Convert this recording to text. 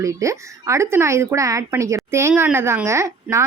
சொல்லிட்டு அடுத்து நான் இது கூட ஆட் பண்ணிக்கிறேன் தேங்காய் எண்ணெய் தாங்க. நான்.